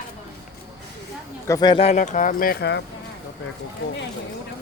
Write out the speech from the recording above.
กาแฟได้นะครับแม่ครับ กาแฟโกโก้